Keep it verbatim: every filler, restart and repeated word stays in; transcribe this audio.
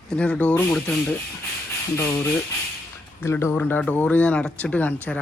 ഇതിനൊരു ഡോറും കൊടുത്തിട്ടുണ്ട്. ഡോറ്, ഇതിൽ ഡോറുണ്ട്. ആ ഡോറ് ഞാൻ അടച്ചിട്ട് കാണിച്ചു തരാം.